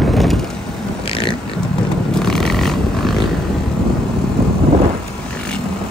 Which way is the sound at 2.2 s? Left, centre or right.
Centre.